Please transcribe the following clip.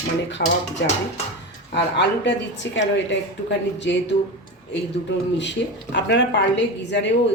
মানে খাওয়া যাবে। আর আলুটা দিচ্ছি কেন, এটা একটুখানি যেহেতু এই দুটো মিশিয়ে, আপনারা পারলে গিজারেও।